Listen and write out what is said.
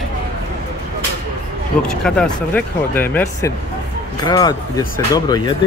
Dok kada sam rekao da je Mersin grad gdje se dobro jede,